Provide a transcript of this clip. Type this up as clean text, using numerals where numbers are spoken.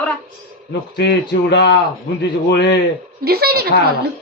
नुकते चिवडा, बुंदीचे गोळे. दिसायली का तुम्हाला?